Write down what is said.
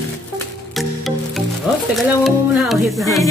Oh, teka lang, huwag mo muna. Wait lang.